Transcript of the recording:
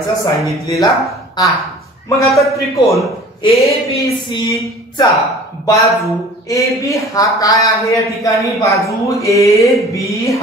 सांगितलेला आहे. मग आता त्रिकोण ABC चा बाजू AB हा काय आहे या ठिकाणी? बाजू AB.